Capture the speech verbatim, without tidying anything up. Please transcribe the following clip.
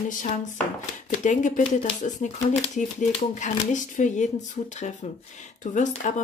Chance. Bedenke bitte, das ist eine Kollektivlegung, kann nicht für jeden zutreffen. Du wirst aber